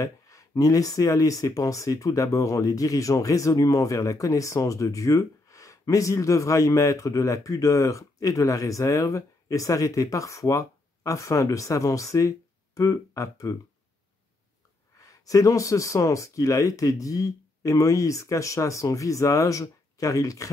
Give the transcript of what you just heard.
ni laisser aller ses pensées tout d'abord en les dirigeant résolument vers la connaissance de Dieu, mais il devra y mettre de la pudeur et de la réserve, et s'arrêter parfois afin de s'avancer peu à peu. C'est dans ce sens qu'il a été dit « Et Moïse cacha son visage, car il